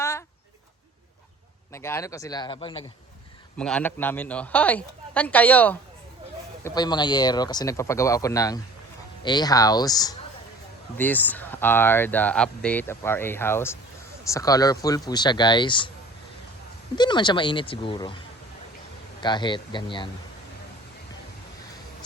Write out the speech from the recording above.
Nag-ano ko sila habang mga anak namin, oh. Hoy, tan kayo. Ito pa yung mga yero kasi nagpapagawa ako ng A house. These are the update of our A house. Sa colorful po siya, guys. Hindi naman siya mainit siguro. Kahit ganyan.